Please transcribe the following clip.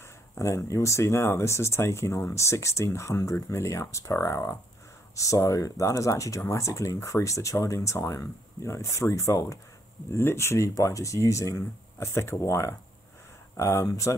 And then you'll see now this is taking on 1600 milliamps per hour. So that has actually dramatically increased the charging time, you know, threefold, literally by just using a thicker wire. So